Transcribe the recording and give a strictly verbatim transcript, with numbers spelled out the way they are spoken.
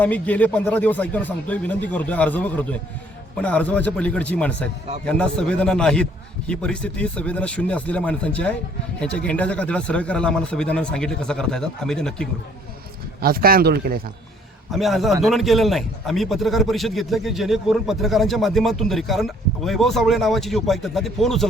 आम्ही गेले पंधरा दिवस ऐकताना सांगतोय, विनंती करतोय, अर्जव करतोय, पण अर्जवाच्या पलीकडची माणसं आहेत, यांना संवेदना नाहीत. ही परिस्थिती संवेदना शून्य असलेल्या माणसांची आहे. यांच्या गेंड्याच्या कातड्या सरळ करायला आम्हाला संविधानाने सांगितले कसं करता येतात, आम्ही ते नक्की करू. आज काय आंदोलन केलंय सांग. आम्ही आज आंदोलन केलेलं नाही. आम्ही पत्रकार परिषद घेतलं की जेणेकरून पत्रकारांच्या माध्यमातून तरी, कारण वैभव सावळे नावाचे जे उपायुक्त आहेत ना, ते फोन उचलत.